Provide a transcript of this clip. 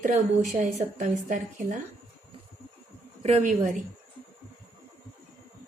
अमावस्या आहे 27 तारखेला रविवारी.